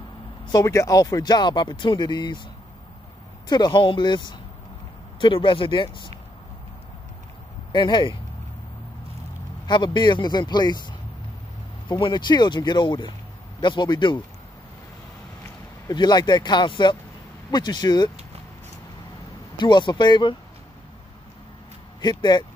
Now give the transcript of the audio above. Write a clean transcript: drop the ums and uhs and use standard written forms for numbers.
So we can offer job opportunities to the homeless, to the residents, and hey, have a business in place for when the children get older. That's what we do. If you like that concept, which you should, do us a favor, hit that.